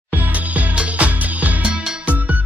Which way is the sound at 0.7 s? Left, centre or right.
Right.